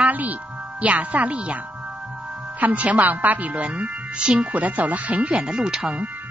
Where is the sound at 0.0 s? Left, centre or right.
Right.